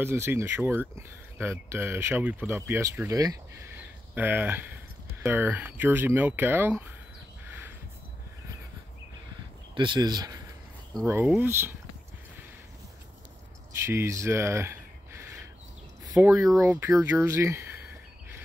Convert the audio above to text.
Hasn't seen the short that Shelby put up yesterday. Our Jersey milk cow. This is Rose. She's a 4-year-old pure Jersey.